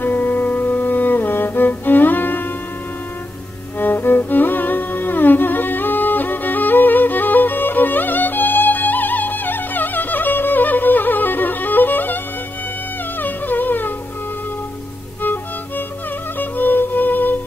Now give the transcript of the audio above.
(no speech)